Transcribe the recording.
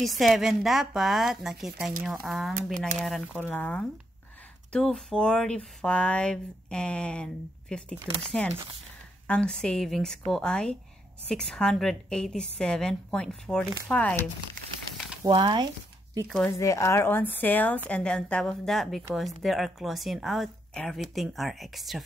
7 dapat, nakita nyo ang binayaran ko lang, 245 and 52 cents. Ang savings ko ay 687.45. Why? Because they are on sales, and then on top of that, because they are closing out, everything are extra.